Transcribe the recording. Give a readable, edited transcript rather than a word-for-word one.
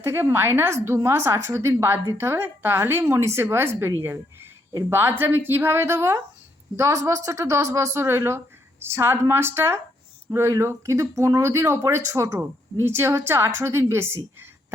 থেকে মাইনাস 2 মাস 18 দিন বাদ দিতে হবে, তাহলেই মনীষের বয়স বেরিয়ে যাবে। এর বাদটা আমি কীভাবে দেবো? 10 বছরটা 10 বছর রইলো, 7 মাসটা রইলো, কিন্তু 15 দিন ওপরে ছোট, নিচে হচ্ছে 18 দিন বেশি।